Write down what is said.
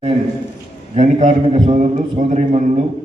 గని కార్మిక సోదరులు సోదరీమణులు.